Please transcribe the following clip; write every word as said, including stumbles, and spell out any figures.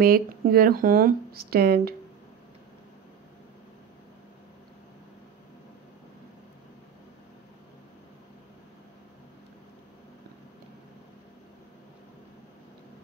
Make your home stand.